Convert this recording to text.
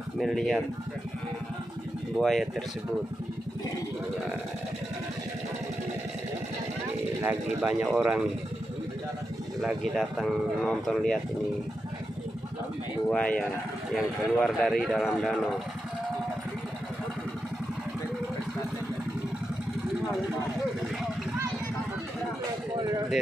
melihat buaya tersebut. Lagi banyak orang nih, lagi datang nonton lihat ini buaya yang keluar dari dalam danau.